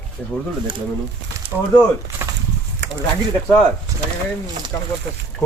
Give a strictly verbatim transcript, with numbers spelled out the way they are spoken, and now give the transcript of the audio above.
এই হরদুলটা দেখলাম এনু। হরদুল, রাগিরি দেখ স্যার। কাম করতেছে।